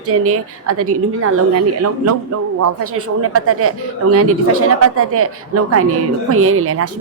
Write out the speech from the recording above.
တင်နေအဲ့ဒီအနုပညာလုပ်ငန်းတွေအလုပ်လုပ်ဟို fashion show နဲ့ပတ်သက်တဲ့လုပ်ငန်းတွေဒီ fashion နဲ့ပတ်သက်တဲ့အလုပ်ကိုင်တွေခွင့်ရေးတွေလည်းရရှိ။